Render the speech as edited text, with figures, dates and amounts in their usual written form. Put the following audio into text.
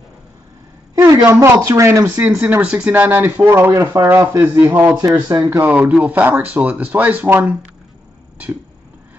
Here we go, multi-random CNC number 6994. All we got to fire off is the Hall Tarasenko dual fabric. So we'll hit this twice. 1, 2.